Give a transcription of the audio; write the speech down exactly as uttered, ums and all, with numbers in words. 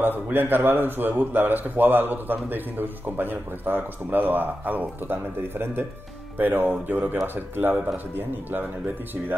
William Carvalho en su debut, la verdad es que jugaba algo totalmente distinto que sus compañeros porque estaba acostumbrado a algo totalmente diferente, pero yo creo que va a ser clave para Setién y clave en el Betis y Vidal.